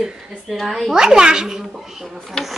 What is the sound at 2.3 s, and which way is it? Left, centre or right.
Speech, centre.